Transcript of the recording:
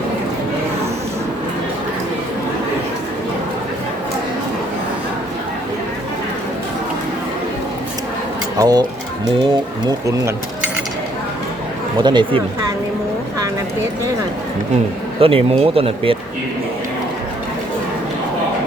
เอาหมูตุ๋นกัน บ่ทันได้ซิม ข้างนี่หมู ข้างนั้นเป็ดเด้อค่ะ ตัวนี้หมู ตัวนั้นเป็ด